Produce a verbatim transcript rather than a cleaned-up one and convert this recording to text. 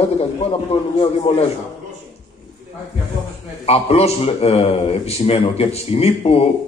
έντεκα λοιπόν από τον ενιαίο Δήμο Λέσβου. Απλώς ε, επισημαίνω ότι από τη στιγμή που